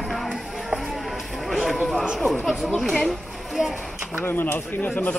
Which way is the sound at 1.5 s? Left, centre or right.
Centre.